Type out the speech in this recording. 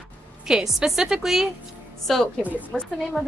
Okay, specifically, so, okay, wait, what's the name of